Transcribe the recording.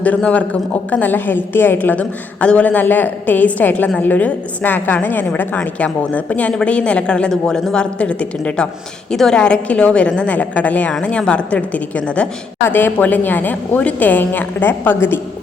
മുതിർന്നവർക്കും ഒക്കെ നല്ല ഹെൽത്തി ആയിട്ടുള്ളതും അതുപോലെ നല്ല ടേസ്റ്റ് ആയിട്ടുള്ള നല്ലൊരു സ്നാക്കാണ് ഞാനിവിടെ കാണിക്കാൻ പോകുന്നത്. ഇപ്പോൾ ഞാനിവിടെ ഈ നിലക്കടല ഇതുപോലെ ഒന്ന് വറുത്തെടുത്തിട്ടുണ്ട് കേട്ടോ. ഇതൊരു 1/2 കിലോ വരുന്ന നിലക്കടലയാണ് ഞാൻ വറുത്തെടുത്തിരിക്കുന്നത്. അതേപോലെ ഞാൻ ഒരു തേങ്ങയുടെ പകുതി,